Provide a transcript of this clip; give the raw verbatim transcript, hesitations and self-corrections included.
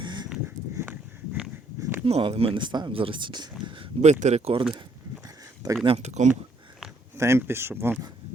Ну, але ми не ставимо зараз ціль бити рекорди. Так, йдемо в такому темпі, щоб вам.